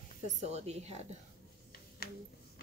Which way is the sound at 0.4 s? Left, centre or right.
Right.